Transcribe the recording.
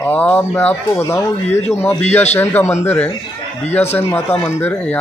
मैं आपको बताऊं, ये जो माँ बीजासेन का मंदिर है, बीजासेन माता मंदिर है, यहाँ।